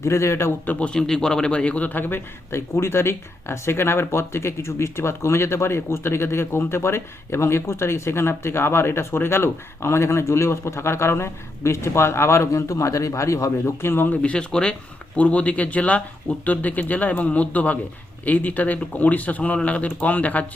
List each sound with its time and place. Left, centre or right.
0.0 s a man's voice: left
0.6 s speech: left
0.9 s a man's voice: centre; by 13.7 s left
13.8 s speech: left
14.1 s speech: centre